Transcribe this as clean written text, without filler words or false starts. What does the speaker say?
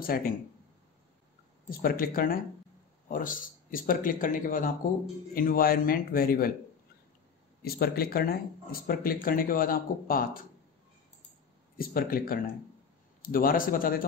Setting, इस पर click करना है और इस पर क्लिक करने के बाद आपको इन्वायरमेंट वेरिएबल इस पर क्लिक करना है। इस पर क्लिक करने के बाद आपको पाथ इस पर क्लिक करना है। दोबारा से बता देता हूँ।